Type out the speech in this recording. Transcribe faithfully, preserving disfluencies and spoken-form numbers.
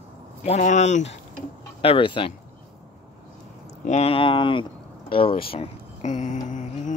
One armed everything. One armed everything.